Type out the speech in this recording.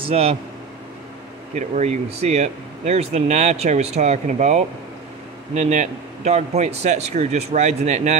Get it where you can see it. There's the notch I was talking about. And then that DogPoint set screw just rides in that notch.